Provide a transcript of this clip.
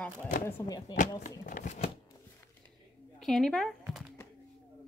Chocolate. This will be a theme, you'll see. Candy bar.